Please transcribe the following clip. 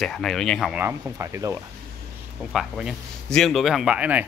Rẻ này nó nhanh hỏng lắm, không phải thế đâu ạ. Không phải các bác nhé. Riêng đối với hàng bãi này.